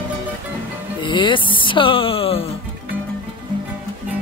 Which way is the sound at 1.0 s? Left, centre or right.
Centre.